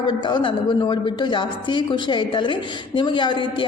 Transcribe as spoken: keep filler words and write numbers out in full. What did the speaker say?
ಬಿಡ್ತಾವೆ. ನನಗೂ ನೋಡಿಬಿಟ್ಟು ಜಾಸ್ತಿ ಖುಷಿ ಆಯ್ತಲ್ರಿ. ನಿಮಗೆ ಯಾವ ರೀತಿ.